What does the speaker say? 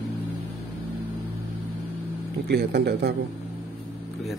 Ini kelihatan enggak tahu? Kelihatan.